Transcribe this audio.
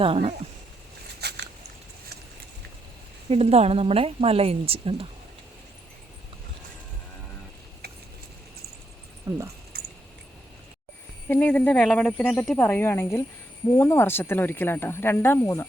ഇതാണ് നമ്മുടെ മലയിഞ്ചി. കണ്ടോ കണ്ടോ. പിന്നെ ഇതിന്റെ വിളവെടുപ്പിനെ പറ്റി പറയുകയാണെങ്കിൽ 3 വർഷത്തിലൊരിക്കലാട്ടോ, 2, 3.